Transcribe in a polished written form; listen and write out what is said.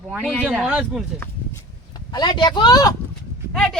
કોણ છે? માણસ કોણ છે? અલે ટેકો, એ.